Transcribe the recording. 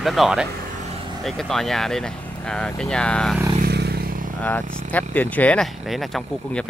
Đất đỏ đấy. Đây cái tòa nhà đây này, cái nhà thép tiền chế này, đấy là trong khu công nghiệp.